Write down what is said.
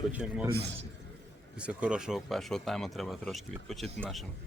Почнемо. Після хорошого першого тайму треба трошки відпочити нашим.